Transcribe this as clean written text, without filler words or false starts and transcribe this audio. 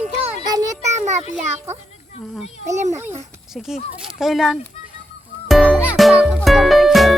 Kanita, mabili ako. Bili mo ako. Sige. Kailan?